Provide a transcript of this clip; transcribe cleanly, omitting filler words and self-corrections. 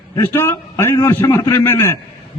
ಎಷ್ಟೋ 5 ವರ್ಷ ಮಾತ್ರ MLA.